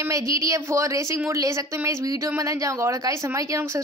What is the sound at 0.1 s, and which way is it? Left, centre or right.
Speech, right.